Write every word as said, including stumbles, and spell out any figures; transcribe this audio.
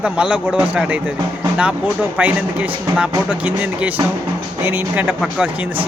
మళ్ళీ గొడవ స్టార్ట్ అవుతుంది. నా ఫోటో పైన ఎందుకు వేసినావు, నా ఫోటో కింద ఎందుకు వేసినావు, నేను ఇంకంటే పక్క కింద.